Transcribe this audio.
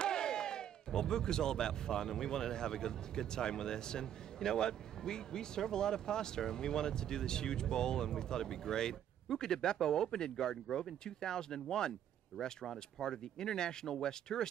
Well, Buca's all about fun, and we wanted to have a good time with this. And you know what? We serve a lot of pasta, and we wanted to do this huge bowl, and we thought it'd be great. Buca di Beppo opened in Garden Grove in 2001. The restaurant is part of the International West Tourist